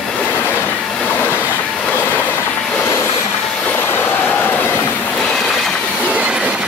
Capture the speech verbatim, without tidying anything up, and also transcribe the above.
(no speech)